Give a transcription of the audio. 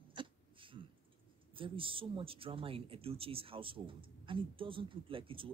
There is so much drama in Edochie's household, and it doesn't look like it will